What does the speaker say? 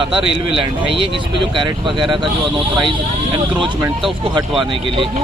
था railway land है ये, इस पे जो कैरेट वगैरह का जो अनऑथराइज एनक्रोचमेंट था उसको हटवाने के लिए।